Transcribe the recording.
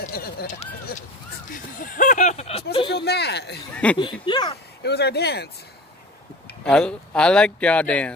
You're supposed to film that. Yeah. It was our dance. I like your dance.